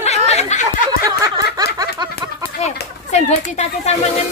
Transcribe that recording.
Sing duwe cita-cita mangan.